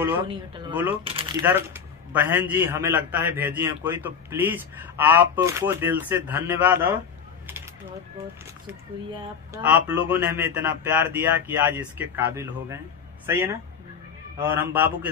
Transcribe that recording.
बोलो बोलो। इधर बहन जी हमें लगता है भेजी है कोई, तो प्लीज आपको दिल से धन्यवाद और बहुत बहुत शुक्रिया आपका। आप लोगों ने हमें इतना प्यार दिया कि आज इसके काबिल हो गए, सही है ना? और हम बाबू के।